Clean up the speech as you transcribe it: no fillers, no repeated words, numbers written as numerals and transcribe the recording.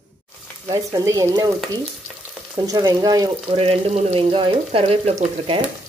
Guys வந்து எண்ணெய் ஊற்றி கொஞ்சம் வெங்காயம், ஒரு 2-3 வெங்காயம், கருவேப்பிலை போட்டிருக்கேன்.